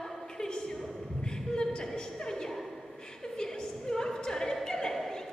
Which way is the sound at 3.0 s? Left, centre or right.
Centre.